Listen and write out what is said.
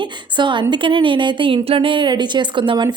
So అందుకనే నేనైతే ఇంట్లోనే రెడీ చేసుకుందామని.